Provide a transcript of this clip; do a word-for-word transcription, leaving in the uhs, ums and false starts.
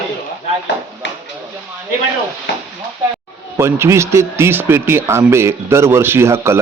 पंचवीस ते तीस पेटी आंबे दरवर्षी ह्या कला.